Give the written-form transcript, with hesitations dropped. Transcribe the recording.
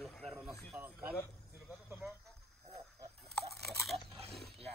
Los perros no ocupaban carne. Si los gatos tomaban.